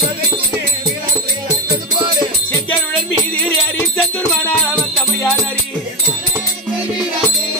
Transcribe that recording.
செங்கருடன் மீது ஏறி செந்தூர் மணாளவன் தமையானரி.